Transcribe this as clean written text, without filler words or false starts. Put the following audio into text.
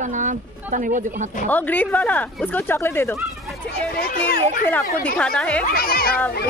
नाम पता नहीं, वो जो हाथ। और ग्रीन वाला, उसको चॉकलेट दे दो। अच्छे कह रहे हैं कि ये खेल आपको दिखाना है।